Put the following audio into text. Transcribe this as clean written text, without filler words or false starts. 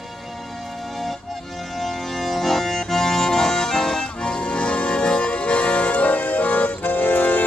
(no speech)